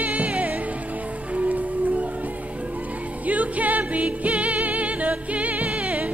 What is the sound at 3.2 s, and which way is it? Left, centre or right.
Music, right.